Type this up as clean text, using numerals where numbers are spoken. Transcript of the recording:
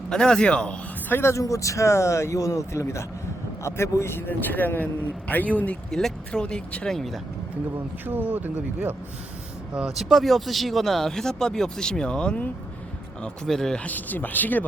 안녕하세요. 사이다 중고차 이원욱 딜러입니다. 앞에 보이시는 차량은 아이오닉 일렉트로닉 차량입니다. 등급은 Q 등급이고요. 집밥이 없으시거나 회사밥이 없으시면 구매를 하시지 마시길.